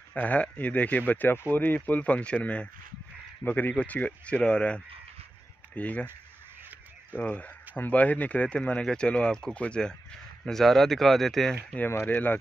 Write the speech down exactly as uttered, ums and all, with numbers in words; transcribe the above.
है। ये देखिए, बच्चा पूरी फुल फंक्शन में है, बकरी को चरा रहा है। ठीक है, तो हम बाहर निकले थे, मैंने कहा चलो आपको कुछ नज़ारा दिखा देते हैं। ये हमारे इलाके।